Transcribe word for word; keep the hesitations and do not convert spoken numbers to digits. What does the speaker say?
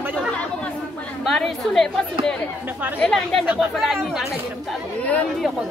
Bari sule fo sule le. Ela ndende ko fala ni nyaka yin ka.